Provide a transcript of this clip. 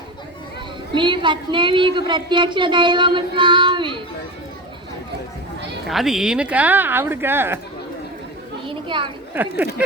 మీ పత్నే మీకు ప్రత్యక్ష దైవము స్వామి. కాదు, ఈయనకా ఆవిడకా? ఈయనకి ఆవిడ.